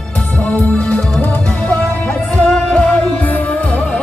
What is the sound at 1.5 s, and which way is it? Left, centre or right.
Music, left.